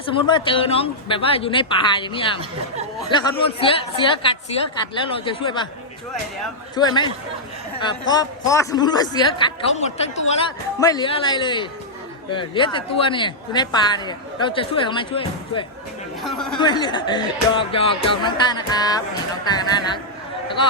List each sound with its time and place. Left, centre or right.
0.3 s speech: centre
6.7 s speech: centre
16.2 s speech: centre
16.6 s speech: centre